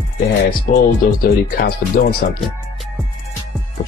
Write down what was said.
They had exposed those dirty cops for doing something. But